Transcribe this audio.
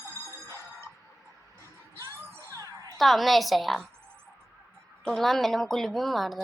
Tamam neyse ya. Dur lan, benim kulübüm vardı.